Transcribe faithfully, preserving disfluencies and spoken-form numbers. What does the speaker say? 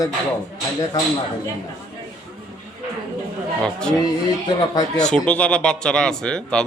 জল খাইলে খাও, না খাইলে না। আচ্ছা। এই এই তোলা খাইতে আছে। ছোট যারা বাচ্চারা আছে তাদের।